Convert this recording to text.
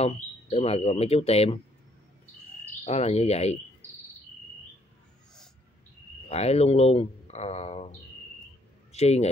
Để mà mấy chú tìm. Đó là như vậy. Phải luôn luôn suy nghĩ.